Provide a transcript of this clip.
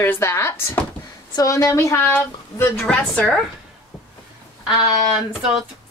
There's that. So, and then we have the dresser. So